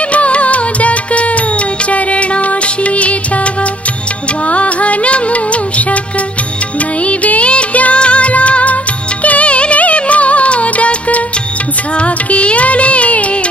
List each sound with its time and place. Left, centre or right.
0.1 s music: left
4.5 s music: left
7.1 s music: left